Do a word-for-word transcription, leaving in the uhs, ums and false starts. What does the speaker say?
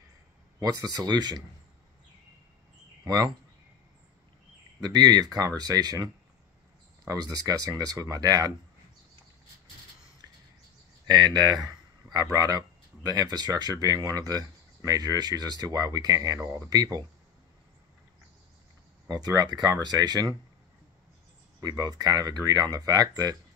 What's the solution? Well, the beauty of conversation, I was discussing this with my dad, and uh, I brought up the infrastructure being one of the major issues as to why we can't handle all the people. Well, throughout the conversation, we both kind of agreed on the fact that